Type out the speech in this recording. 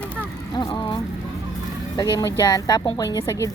Oo. Lagay mo dyan. Tapon ko niya sa gilid.